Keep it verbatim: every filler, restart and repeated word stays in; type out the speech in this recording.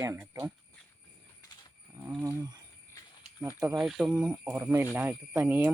കേട്ടോ. നട്ടതായിട്ടൊന്നും ഓർമ്മയില്ല. ഇത് തനിയെ.